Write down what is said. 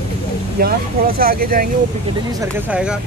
यहाँ से थोड़ा सा आगे जाएंगे वो पिकाडिली सर्कस आएगा।